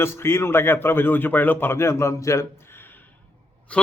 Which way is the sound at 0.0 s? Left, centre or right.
Left.